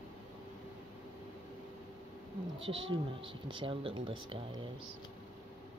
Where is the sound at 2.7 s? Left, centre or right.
Right.